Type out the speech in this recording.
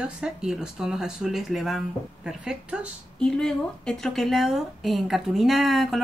Y los tonos azules le van perfectos. Y luego he troquelado en cartulina color